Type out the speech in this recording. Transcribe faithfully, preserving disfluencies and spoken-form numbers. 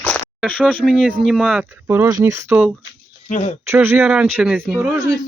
А що ж мені знімати? Порожній стол. Чого ж я раніше не знімав? Порожній.